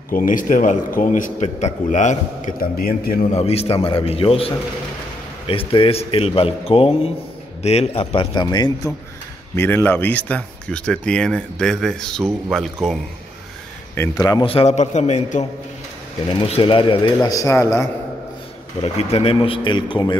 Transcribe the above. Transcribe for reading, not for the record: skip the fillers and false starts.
Con este balcón espectacular que también tiene una vista maravillosa. Este es el balcón del apartamento. Miren la vista que usted tiene desde su balcón. Entramos al apartamento, tenemos el área de la sala. Por aquí tenemos el comedor.